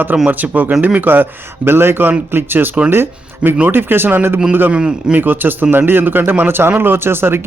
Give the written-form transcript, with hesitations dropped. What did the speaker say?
మాత్రం మర్చిపోకండి. మీకు bell icon click చేసుకోండి, మీకు నోటిఫికేషన్ అనేది ముందుగా మీకు వచ్చేస్తుందండి. ఎందుకంటే మన ఛానల్లో వచ్చేసరికి.